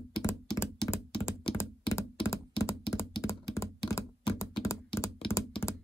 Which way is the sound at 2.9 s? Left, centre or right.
Centre.